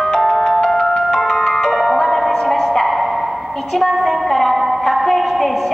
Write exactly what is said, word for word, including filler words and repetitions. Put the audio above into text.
お待たせしました。いちばん線から各駅停車。